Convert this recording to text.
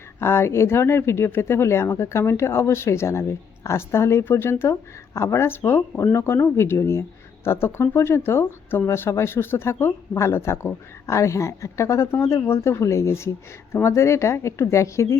আর এই ধরনের ভিডিও পেতে হলে আমাকে কমেন্টে অবশ্যই জানাবে। আজ তাহলে এই পর্যন্ত, আবার আসবো অন্য কোনো ভিডিও নিয়ে। ততক্ষণ পর্যন্ত তোমরা সবাই সুস্থ থাকো, ভালো থাকো। আর হ্যাঁ, একটা কথা তোমাদের বলতে ভুলে গেছি, তোমাদের এটা একটু দেখিয়ে দিই।